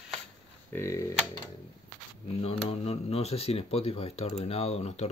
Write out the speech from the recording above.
No sé si en Spotify está ordenado o no está.